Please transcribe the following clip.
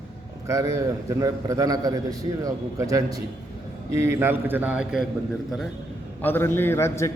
ಪ್ರಧಾನ ಕಾರ್ಯದರ್ಶಿ ಹಾಗೂ ಖಜಾಂಚಿ, ಈ ನಾಲ್ಕು ಜನ ಆಯ್ಕೆಯಾಗಿ ಬಂದಿರ್ತಾರೆ. ಅದರಲ್ಲಿ ರಾಜ್ಯಕ್ಕೆ.